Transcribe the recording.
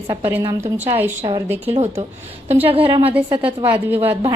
परिणाम तुमच्या आयुष्यावर देखील होतो. तुमच्या घरामध्ये सतत वादविवाद,